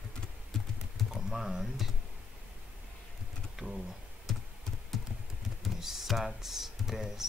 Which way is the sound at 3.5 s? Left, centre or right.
Centre.